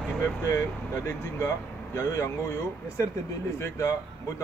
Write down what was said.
Immeuble Dade Nzinga ya yo yango oyo. Eserte ebele. Esekta.